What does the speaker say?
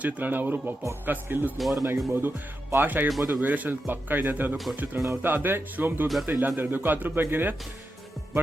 ಹರ್ಷಿತ್ ರಾಣಾ ಅವರು ಪಕ್ಕ skill, slow run ಆಗಿರ್ಬೋದು, ಫಾಸ್ಟ್ ಆಗಿರ್ಬೋದು, ವೇರಿಯೇಷನ್ ಪಕ್ಕ ಇದೆ ಅಂತ ಹೇಳ್ಬೇಕು ಹರ್ಷಿತ್ ರಾಣಾ ಅವ್ರ. ಅದೇ ಶಿವಮ್ ದೂಬೆ ಅಂತ ಇಲ್ಲ ಅಂತ ಹೇಳ್ಬೇಕು. ಅದ್ರ ಬಗ್ಗೆನೇ.